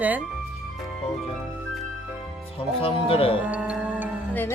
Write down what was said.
파우젠 300.